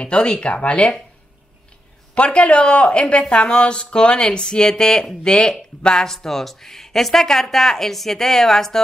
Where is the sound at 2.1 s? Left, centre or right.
Left.